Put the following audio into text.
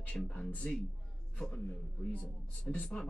Chimpanzee for unknown reasons. And despite